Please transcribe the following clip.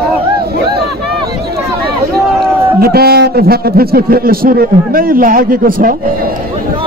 नेपाल र भारत बीचको खेल सुरु हुनै लागेको छ।